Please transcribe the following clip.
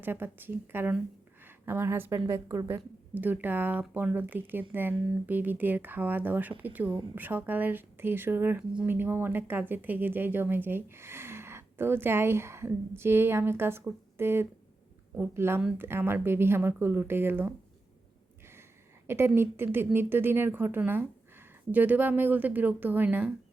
চাপাচ্ছি, কারণ আমার husband back করবে 2:15-র দিকে। দেন বেবিদের খাওয়া দাওয়া সব কিছু সকালের থেকে শুরু করে মিনিমাম অনেক কাজে থেকে যায়, জমে যায়। তো যাই যে আমি কাজ করতে উঠলাম, আমার বেবি আমার কোল উঠে গেল। এটা নিত্যদিনের ঘটনা, যদিও বা আমি এগুলোতে বিরক্ত হই না।